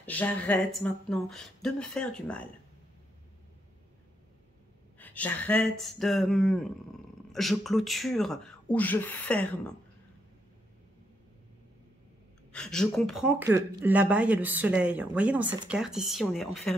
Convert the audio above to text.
J'arrête maintenant de me faire du mal. J'arrête de... Je clôture ou je ferme. Je comprends que là-bas, il y a le soleil. Vous voyez, dans cette carte, ici, on est enfermé.